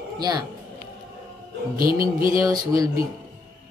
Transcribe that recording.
Yeah, gaming videos will be.